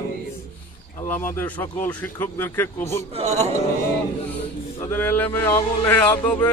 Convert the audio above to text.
আল্লাহ আমাদের সকল শিক্ষকদেরকে কবুল করেন, তাদের এলেমে, আমলে, আদবে।